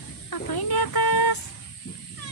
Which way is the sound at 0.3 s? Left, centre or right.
Left.